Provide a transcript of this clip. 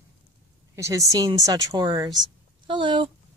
It has seen such horrors. Hello.